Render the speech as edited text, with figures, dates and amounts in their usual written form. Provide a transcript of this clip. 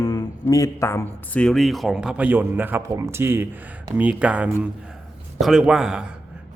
มีดตามซีรีส์ของภาพยนตร์นะครับผมที่มีการ เขาเรียกว่า